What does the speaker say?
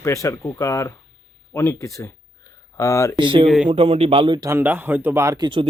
Pressure cooker, অনেক কিছু। আর এসে মোটামুটি ভালোই ঠান্ডা, হয়তো বা আর কিছু।